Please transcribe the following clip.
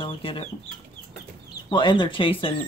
They'll get it. Well, and they're chasing.